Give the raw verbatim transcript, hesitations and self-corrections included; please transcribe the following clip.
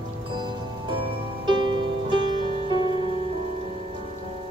(no speech)